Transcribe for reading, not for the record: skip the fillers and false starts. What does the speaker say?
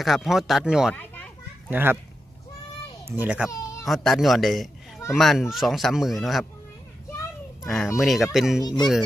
ครับเฮาตัดยอด นะครับ นี่แหละครับเฮาตัดยอดได้ประมาณ 2-3 มื้อเนาะครับ มื้อนี้ก็เป็นมื้อ